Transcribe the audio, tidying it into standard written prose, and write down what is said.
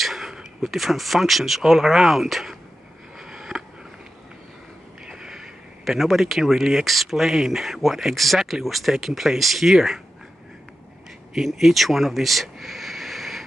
With different functions all around. But nobody can really explain what exactly was taking place here in each one of these.